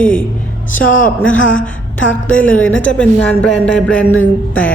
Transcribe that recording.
ชอบนะคะ ทักได้เลยน่าจะเป็นงานแบรนด์ใดแบรนด์หนึ่งแต่